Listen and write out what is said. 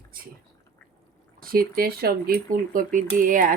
শীতের সবজি ফুলকপি দিয়ে।